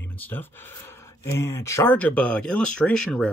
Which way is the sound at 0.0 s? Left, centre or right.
Centre.